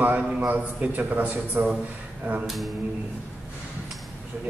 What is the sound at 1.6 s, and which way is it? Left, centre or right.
Speech, right.